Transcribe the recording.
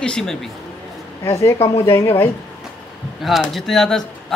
किसी में भी। ऐसे कम हो जाएंगे भाई। हाँ, जितने ज़्यादा।